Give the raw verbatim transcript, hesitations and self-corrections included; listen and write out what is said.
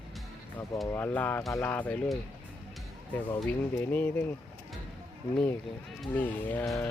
ก็บอกว่าลาก็ลาไปเลย แต่พอวิ่งเดี๋ยวนี้ถึง มีมี